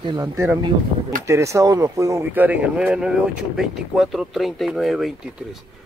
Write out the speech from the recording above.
Delantera, amigos. Interesados nos pueden ubicar en el 998 24 39 23.